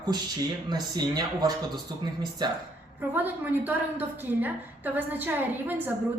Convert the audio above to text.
Кущі, насіння у важкодоступних місцях. Проводить моніторинг довкілля та визначає рівень забруднення.